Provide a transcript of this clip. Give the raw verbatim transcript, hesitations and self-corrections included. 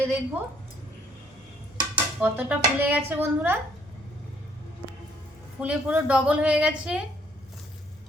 দেখবো কতটা ফুলে গেছে বন্ধুরা, ফুলে পুরো ডবল হয়ে গেছে।